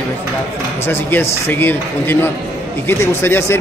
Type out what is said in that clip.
Universidad. Sí. O sea, si quieres seguir, continuar. ¿Y qué te gustaría hacer?